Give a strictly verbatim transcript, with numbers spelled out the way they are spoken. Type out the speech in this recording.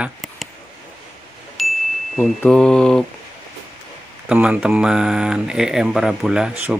Untuk teman-teman E M Parabola.